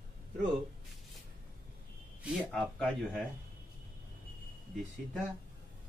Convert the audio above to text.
तो ये आपका जो है, this is the